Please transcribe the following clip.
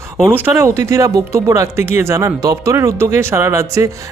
অনুষ্ঠানে অতিথিরা বক্তব্য রাখতে গিয়ে জানান, দপ্তরের উদ্যোগে সারা রাজ্যে